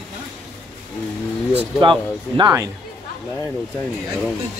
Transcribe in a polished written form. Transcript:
Yes, About 9. 9 or 10, I don't know.